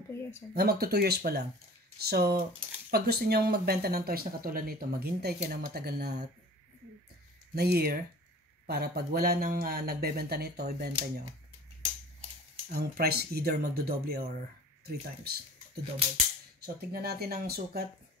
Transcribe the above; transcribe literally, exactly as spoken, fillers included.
Two years old. Ah, magto two years pa lang. So, pag gusto niyo magbenta ng toys na katulad nito, maghintay kayo ng matagal na na year para pag wala nang uh, nagbebenta nito, ibenta nyo. Ang price either magdodoble or three times to double. So, tignan natin ang sukat.